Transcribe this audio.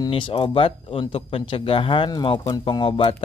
Jenis obat untuk pencegahan maupun pengobatan.